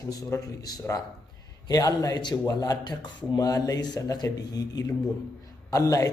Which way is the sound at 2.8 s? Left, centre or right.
Left.